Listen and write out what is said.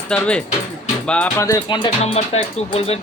পারবে? বা আপনাদের কন্ট্যাক্ট নাম্বারটা একটু বলবেন।